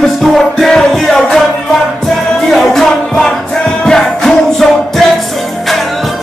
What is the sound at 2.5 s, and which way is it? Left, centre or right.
Music, centre.